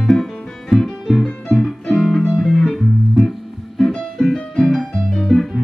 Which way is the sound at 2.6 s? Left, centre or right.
Centre.